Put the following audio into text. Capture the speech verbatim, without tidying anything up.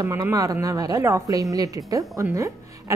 മണം മാറുന്ന വരെ ലോ ഫ്ലെയിമിലിട്ടിട്ട് ഒന്ന്.